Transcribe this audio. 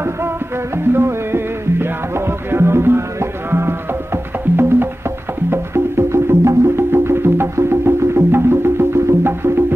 Qué lindo es, Yambo que a los mares va.